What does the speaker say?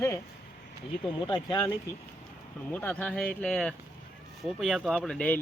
છે, હજી તો મોટા થયા નથી, પણ મોટા થાય એટલે પોપૈયા તો આપણે ડેલી.